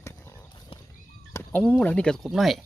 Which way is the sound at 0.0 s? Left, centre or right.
Centre.